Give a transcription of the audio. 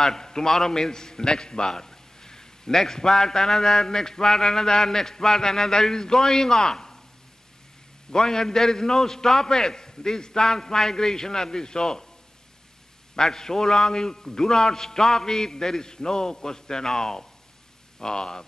Tomorrow means next birth. Next birth, another, next birth, another, next birth, another. It is going on. Going on, there is no stoppage, this transmigration of the soul. But so long you do not stop it, there is no question of